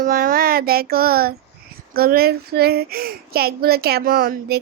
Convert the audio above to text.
মামা দেখো গোলের কেকগুলো কেমন।